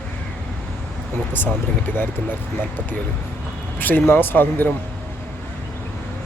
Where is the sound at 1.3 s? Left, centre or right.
Left.